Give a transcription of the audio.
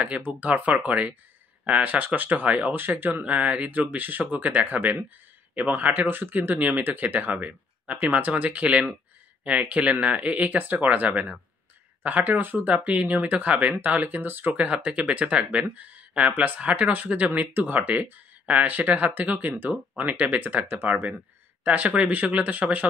লাগে, বুক ধড়ফড় করে, শ্বাসকষ্ট হয়, অবশ্যই একজন হৃদরোগ বিশেষজ্ঞকে দেখাবেন এবং হার্টের ওষুধ কিন্তু নিয়মিত খেতে হবে। আপনি মাঝে মাঝে খেলেন, খেলেন না, এই কাজটা করা যাবে না। তো হার্টের ওষুধ আপনি নিয়মিত খাবেন, তাহলে কিন্তু স্ট্রোকের হাত থেকে বেঁচে থাকবেন। প্লাস হার্টের অসুখে যে মৃত্যু ঘটে সেটার হাত থেকেও কিন্তু অনেকটা বেঁচে থাকতে পারবেন। তা আশা করি এই বিষয়গুলোতে সবাই।